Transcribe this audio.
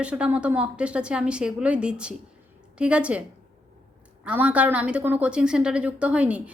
150টা মতো mock test আছে, আমি সেগুলোই দিচ্ছি, ঠিক আছে? আমার কারণ আমি তো কোনো কোচিং সেন্টারে যুক্ত হইনি।